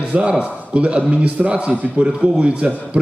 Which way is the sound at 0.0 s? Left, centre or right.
Right.